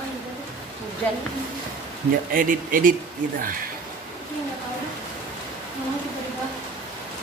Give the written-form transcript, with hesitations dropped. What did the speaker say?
Hujan. Ya, edit-edit kita. Iya, nggak tahu. Mama tiba-tiba.